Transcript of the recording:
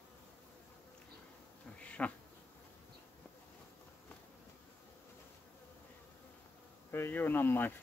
Așa. Păi eu n-am mai